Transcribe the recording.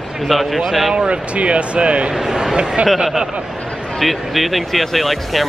Is that what you're saying? 1 hour of TSA. Do you think TSA likes cameras?